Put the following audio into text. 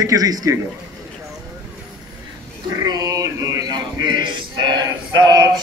Siekierzyńskiego. Króluj nam Chryste zawsze.